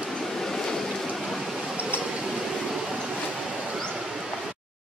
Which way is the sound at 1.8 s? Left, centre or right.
Right.